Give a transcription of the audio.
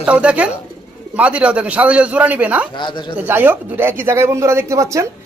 তাও দেখেন, মাদিরাও দেখেন, সাথে সাথে জোড়া নিবে না। তো যাই হোক, দুটো একই জায়গায় বন্ধুরা দেখতে পাচ্ছেন।